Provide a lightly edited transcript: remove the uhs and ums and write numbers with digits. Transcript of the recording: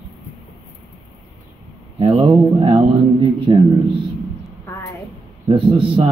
Hello, Ellen DeGeneres. Hi. This is